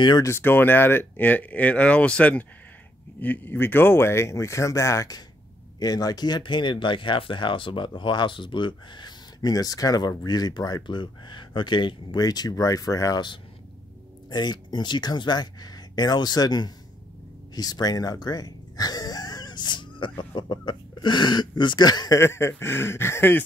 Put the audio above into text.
They were just going at it, and all of a sudden, we go away and we come back, and like he had painted like half the house, about the whole house was blue. I mean, it's kind of a really bright blue. Okay, way too bright for a house. And she comes back, and all of a sudden, he's spraying it out gray. So, this guy, he's